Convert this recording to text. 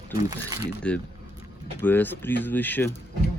Тут іде без прізвища.